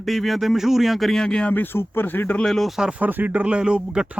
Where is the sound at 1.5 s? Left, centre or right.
Left.